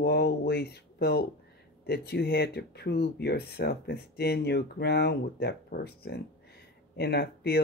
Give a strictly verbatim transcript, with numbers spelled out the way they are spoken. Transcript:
Always felt that you had to prove yourself and stand your ground with that person. And I feel